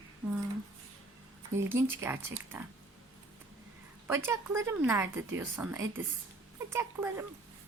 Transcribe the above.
İlginç gerçekten. Bacaklarım nerede diyor sana Edis. Bacaklarım.